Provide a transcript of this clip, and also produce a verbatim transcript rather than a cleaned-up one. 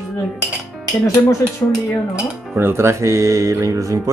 Que nos hemos hecho un lío, ¿no? Con el traje y los impuestos.